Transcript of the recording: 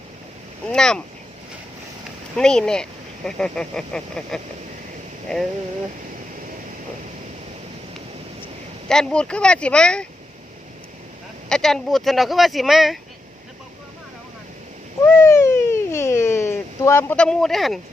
น้ำ นี่แน่ เออ อาจารย์บูดคือว่าสิมา อาจารย์บูดซั่นดอกคือว่าสิมา อุ้ย ตัวบ่ตะมูเด้อหั่น